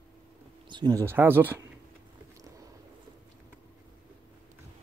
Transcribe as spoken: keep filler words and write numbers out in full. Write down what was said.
Seeing as it has it.